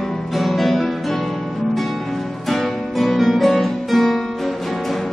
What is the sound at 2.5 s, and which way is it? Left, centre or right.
Music, centre.